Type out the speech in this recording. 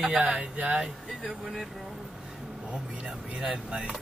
Ay, ay. Y se pone rojo. Oh, mira, mira el.